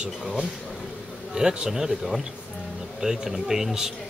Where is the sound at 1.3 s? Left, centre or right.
Centre.